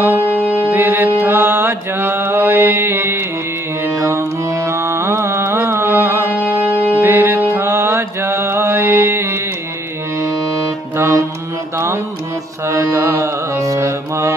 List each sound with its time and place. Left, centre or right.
0.0 s music: right
4.0 s carnatic music: right
11.0 s music: right
12.6 s carnatic music: right